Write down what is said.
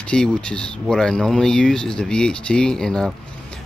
which is what I normally use, is the VHT, and